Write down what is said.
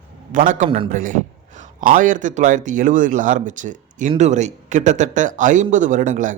வணக்கம் நண்பர்களே. 1970கள் ஆரம்பித்து இன்று வரை கிட்டத்தட்ட 50 வருடங்களாக.